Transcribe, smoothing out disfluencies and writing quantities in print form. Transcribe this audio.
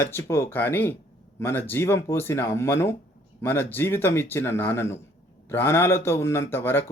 మర్చిపోవు, కానీ మన జీవం పోసిన అమ్మను, మన జీవితం ఇచ్చిన నాన్నను ప్రాణాలతో ఉన్నంత వరకు.